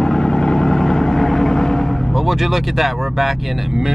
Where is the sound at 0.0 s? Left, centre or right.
Left.